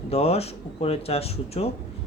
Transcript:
10, উপরে 4 সূচক।